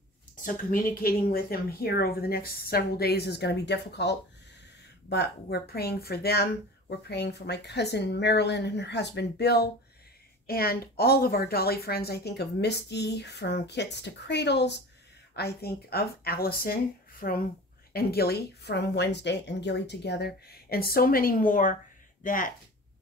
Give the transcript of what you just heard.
So communicating with him here over the next several days is going to be difficult, but we're praying for them. We're praying for my cousin Marilyn and her husband Bill, and all of our Dolly friends. I think of Misty from Kits to Cradles. I think of Allison from and Gilly from Wednesday and Gilly Together, and so many more that